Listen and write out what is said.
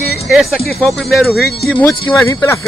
Esse aqui foi o primeiro vídeo de muitos que vai vir pela frente.